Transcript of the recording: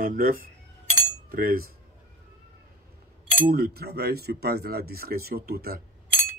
9, 13. Tout le travail se passe dans la discrétion totale.